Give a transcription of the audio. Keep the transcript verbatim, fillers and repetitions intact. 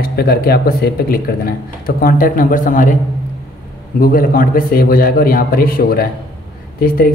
Next पे करके आपको सेव पे क्लिक कर देना है। तो कॉन्टैक्ट नंबर्स हमारे गूगल अकाउंट पे सेव हो जाएगा और यहाँ पर ये शो हो रहा है। तो इस तरीके।